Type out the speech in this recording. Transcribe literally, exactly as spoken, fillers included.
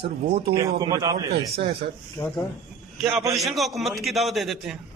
Sir, वो तो कि हुकूमत आप ले लें। रिकॉर्ड का हिस्सा है सर। क्या कहा? कि अपोजिशन को हुकूमत की दावत दे देते हैं।